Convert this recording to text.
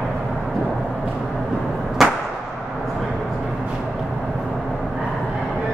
Swing, swing.